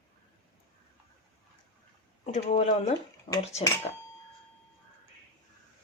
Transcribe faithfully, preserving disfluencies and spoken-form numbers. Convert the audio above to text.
ഇതുപോലെ ഒന്ന് മുറിച്ചെടുക്കാം.